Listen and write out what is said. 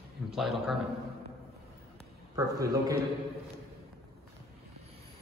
In Playa del Carmen. Perfectly located.